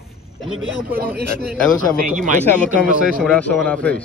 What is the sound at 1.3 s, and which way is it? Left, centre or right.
Speech, centre.